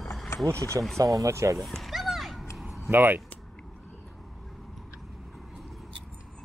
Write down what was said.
Лучше, чем в самом начале. Давай! Давай.